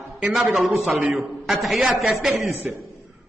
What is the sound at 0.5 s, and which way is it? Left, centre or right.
A man's voice, centre.